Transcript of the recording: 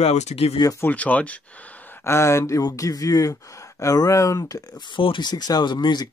Hours to give you a full charge, and it will give you around 4 to 6 hours of music.